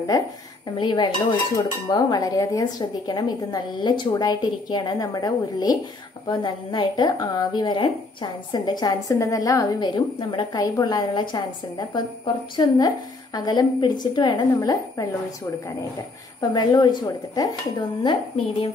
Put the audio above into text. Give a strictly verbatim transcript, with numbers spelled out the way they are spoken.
നമ്മൾ ഈ വെള്ളം ഒഴിച്ചു കൊടുക്കുമ്പോൾ വളരെയധികം ശ്രദ്ധിക്കണം. ഇത് നല്ല ചൂടായിട്ടിരിക്കുകയാണ് നമ്മുടെ ഉരുളി. അപ്പോൾ നന്നായിട്ട് ആവി വരാൻ ചാൻസ് ഉണ്ട്. ചാൻസ് ഉണ്ടെന്നല്ല, ആവി വരും, നമ്മുടെ കൈ പൊള്ളാനുള്ള ചാൻസ് ഉണ്ട്. അപ്പോൾ കുറച്ചൊന്ന് അകലം പിടിച്ചിട്ട് വേണം നമ്മൾ വെള്ളം ഒഴിച്ചു കൊടുക്കാനായിട്ട്. അപ്പം വെള്ളം ഒഴിച്ചു കൊടുത്തിട്ട് ഇതൊന്ന് മീഡിയം